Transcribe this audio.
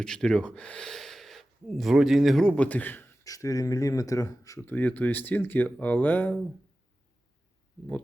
4. Вроді і не грубо тих 4 мм, що то є тої стінки, але от.